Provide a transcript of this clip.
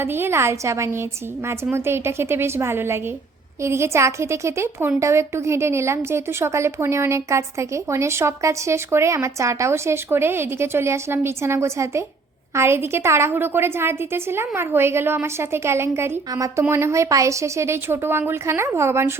দিয়ে লাল চা বানিয়েছি, মাঝে মধ্যে এটা খেতে বেশ ভালো লাগে। এদিকে চা খেতে খেতে ফোনটাও একটু ঘেঁটে নিলাম, যেহেতু সকালে ফোনে অনেক কাজ থাকে। ফোনের সব কাজ শেষ করে আমার চাটাও শেষ করে এদিকে চলে আসলাম বিছানা গোছাতে। আর এদিকে তাড়াহুড়ো করে ঝাড় দিতেছিলাম, আর হয়ে গেল আমার সাথে কেলেঙ্কারি। আমার তো মনে হয় পায়ের শেষের এই ছোট আঙুলখানা ভগবান।